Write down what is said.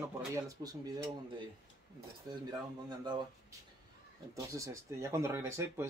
Por ahí ya les puse un video donde ustedes miraron dónde andaba. Entonces, ya cuando regresé, pues.